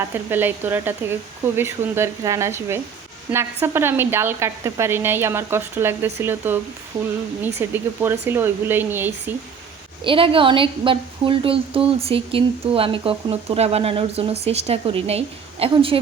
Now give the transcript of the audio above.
রাতের বেলায় তোড়াটা থেকে খুবই সুন্দর ঘ্রাণ আসবে। নাকচাপার আমি ডাল কাটতে পারি নাই, আমার কষ্ট লাগতেছিল, তো ফুল নিচের দিকে পড়েছিল, ওইগুলোই নিয়ে এসেছি। এর আগে অনেকবার ফুল টুল তুলছি, কিন্তু আমি কখনো তোড়া বানানোর জন্য চেষ্টা করি নাই। এখন সে।